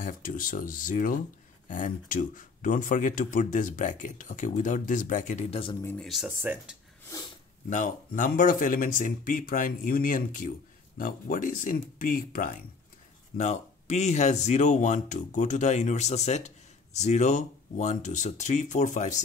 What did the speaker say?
Have 2. So 0 and 2. Don't forget to put this bracket. Okay, without this bracket, it doesn't mean it's a set. Now, number of elements in P prime union Q. Now, what is in P prime? Now, P has 0, 1, 2. Go to the universal set, 0, 1, 2. So 3, 4, 5, 6.